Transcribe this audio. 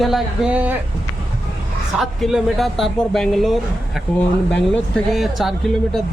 লাগবে 7 কিলোমিটার, তারপর ব্যাঙ্গালোর। এখন ব্যাঙ্গালোর থেকে 4 কিলোমিটার।